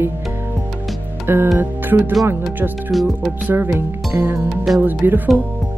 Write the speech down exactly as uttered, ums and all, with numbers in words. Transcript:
Uh, through drawing, not just through observing, and that was beautiful.